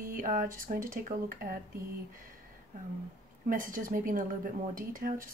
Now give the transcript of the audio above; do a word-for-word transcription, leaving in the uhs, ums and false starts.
We are just going to take a look at the um, messages maybe in a little bit more detail, just